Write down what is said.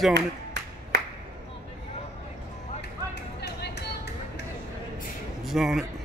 On it. He's on it.